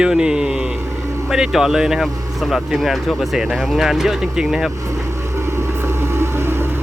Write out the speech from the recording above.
นี่ ไม่ได้จอดเลยนะครับสำหรับทีมงานโชคเกษตรนะครับ งานเยอะจริง ๆ นะครับ